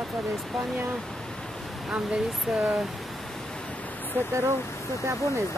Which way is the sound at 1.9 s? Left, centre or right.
Centre.